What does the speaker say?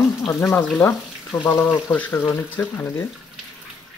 আপনি মাছগুলো খুব ভালোভাবে পরিষ্কার করে নিচ্ছে পানি দিয়ে।